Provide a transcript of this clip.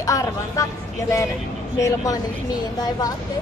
Arvonta, joten meillä on molemmilla Miin tai vaatteet.